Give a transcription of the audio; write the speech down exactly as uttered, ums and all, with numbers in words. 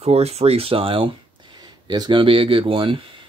Course Freestyle. It's gonna be a good one.